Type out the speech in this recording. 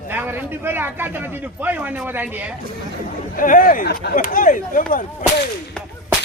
நாங்க ரெண்டு பேரும் அக்கா தங்கச்சிட்டு போய் வந்தவங்க தாண்டி. ஏய் ஏய் சூப்பர். ஏய்.